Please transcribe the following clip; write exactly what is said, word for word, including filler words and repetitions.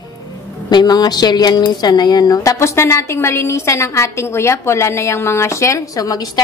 May mga shell yan minsan, ayan, no. Tapos na nating malinisan ang ating uyap. Wala na yung mga shell. So, mag-start.